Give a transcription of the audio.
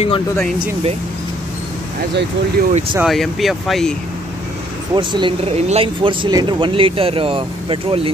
Moving on to the engine bay, as I told you, it's a MPFI 4-cylinder, inline 4-cylinder, 1 liter petrol.